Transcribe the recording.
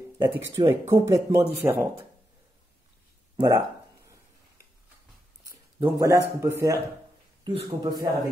La texture est complètement différente. Voilà. Donc voilà ce qu'on peut faire, tout ce qu'on peut faire avec.